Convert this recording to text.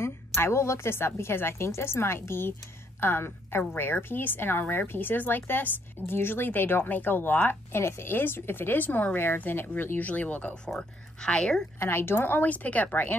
I will look this up because I think this might be a rare piece, and on rare pieces like this, usually they don't make a lot. And if it is more rare, then it usually will go for higher. And I don't always pick up bright.